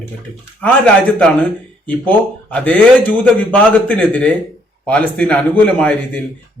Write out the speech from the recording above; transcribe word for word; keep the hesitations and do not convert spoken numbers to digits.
പറ്റും. ആ രാജ്യത്താണ് ഇപ്പോ അതേ ജൂത വിഭാഗത്തിനെതിരെ പാലസ്തീൻ അനുകൂലമായ രീതിയിൽ.